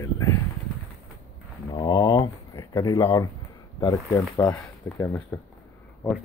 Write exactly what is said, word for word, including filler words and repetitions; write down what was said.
No, ehkä niillä on tärkeämpää tekemistä. On.